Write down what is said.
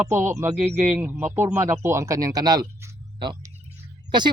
Po magiging mapurma na po ang kanyang kanal. No? Kasi